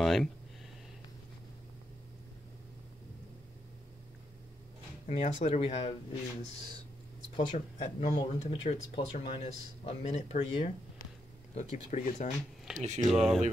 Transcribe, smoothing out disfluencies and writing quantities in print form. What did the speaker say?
Time. And the oscillator we have is, it's plus or, at normal room temperature, it's plus or minus a minute per year. So it keeps pretty good time. If you leave